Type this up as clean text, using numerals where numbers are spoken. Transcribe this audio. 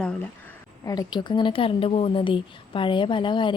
ഉണ്ടാവില്ല. ഇടയ്ക്കൊക്കെ ഇങ്ങനെ കറണ്ട് പോകുന്നതേ പഴയ പല.